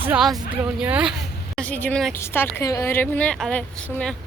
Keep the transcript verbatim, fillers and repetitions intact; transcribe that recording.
Zazdro, nie? Teraz idziemy na jakiś targ rybny, ale w sumie.